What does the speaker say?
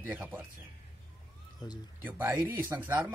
देखा पर्छ। हजुर। त्यो बाहिरी संसारमा।